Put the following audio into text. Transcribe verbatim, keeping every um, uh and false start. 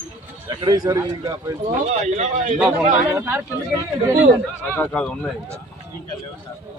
ఎక్కడ వేసారు ఇంకా? ఇంకా కాదు, ఉన్నాయి ఇంకా.